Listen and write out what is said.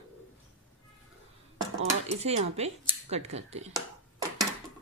और इसे यहाँ पे कट करते हैं।